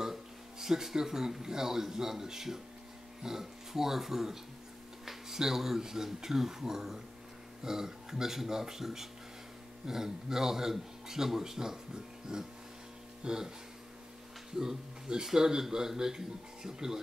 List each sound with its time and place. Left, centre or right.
0.0 s a man's voice: centre
14.6 s a man's voice: centre